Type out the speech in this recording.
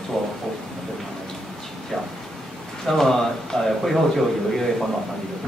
做后勤的跟他们请教。那么会后就有一位环保团体的。